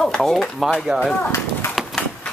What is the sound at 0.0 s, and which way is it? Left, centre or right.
Speech, centre.